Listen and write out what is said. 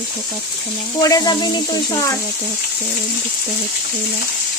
শুকাচ্ছে না। পড়ে যাবি নি তুই, সর। শুকাতে হচ্ছে, রোদ্দুর তো হচ্ছেই না।